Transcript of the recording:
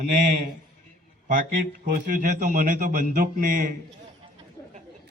અને પાકીટ ખોસ્યું છે તો મને તો બંદૂકની.